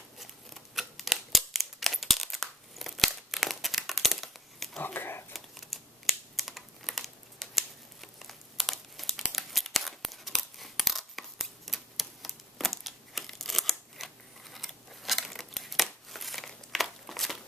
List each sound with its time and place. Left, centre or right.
0.2 s scissors: centre
4.7 s a sound: left
5.3 s computer keyboard: centre